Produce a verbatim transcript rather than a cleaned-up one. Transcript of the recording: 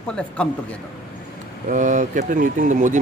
People have come together. Uh, Captain, you think the Modi